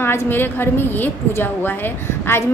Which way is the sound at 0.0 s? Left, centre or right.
Left.